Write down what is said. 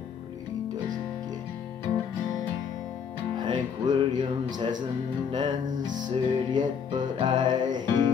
Does it get? Hank Williams hasn't answered yet, but I